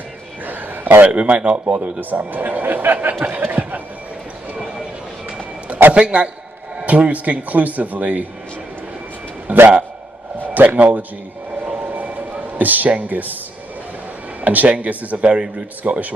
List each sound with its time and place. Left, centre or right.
0.5 s a sound: right
1.0 s a man's voice: right
5.9 s a man's voice: right
9.5 s a man's voice: right
10.4 s a sound: right
10.8 s a man's voice: right
11.8 s a sound: right
12.5 s a man's voice: right
14.4 s speech: right
15.8 s a man's voice: right